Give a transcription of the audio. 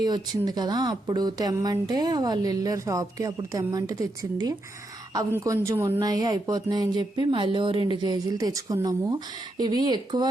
వచ్చింది కదా, అప్పుడు తెమ్మంటే వాళ్ళు వెళ్ళారు షాప్కి, అప్పుడు తెమ్మంటే తెచ్చింది. అవి ఇంకొంచెం ఉన్నాయి అయిపోతున్నాయి అని చెప్పి మళ్ళీ 2 కేజీలు తెచ్చుకున్నాము. ఇవి ఎక్కువ.